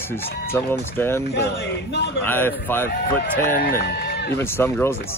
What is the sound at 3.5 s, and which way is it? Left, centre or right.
Speech, left.